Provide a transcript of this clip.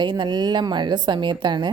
ഈ നല്ല മഴ സമയത്താണ്.